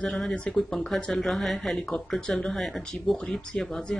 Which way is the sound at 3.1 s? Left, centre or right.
Centre.